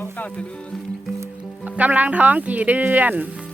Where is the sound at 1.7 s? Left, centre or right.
Right.